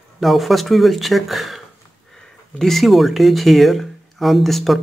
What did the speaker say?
Now first we will check DC voltage here on this purple.